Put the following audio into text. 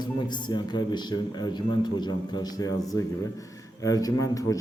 Yaptırmak isteyen kardeşlerim Ercüment Hocam karşıda yazdığı gibi Ercüment Hocam.